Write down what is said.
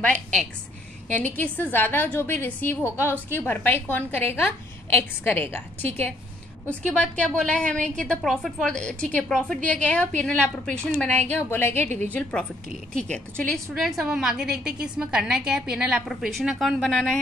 By x, यानी कि इससे ज़्यादा जो भी रिसीव होगा उसकी भरपाई कौन करेगा, एक्स करेगा, ठीक है। उसके बाद क्या बोला है हमें कि the profit for, ठीक है, प्रॉफिट दिया गया है और पीएनएल अप्रोप्रिएशन बनाया गया और बोला गया इंडिविजुअल प्रॉफिट के लिए, ठीक है। तो चलिए स्टूडेंट्स अब हम आगे देखते हैं कि इसमें करना क्या है। PNL appropriation account बनाना है।